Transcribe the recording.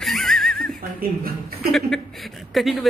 Pantimbang. Kanino ba?